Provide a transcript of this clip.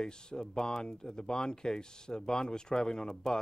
Bond, the Bond case, Bond was traveling on a bus.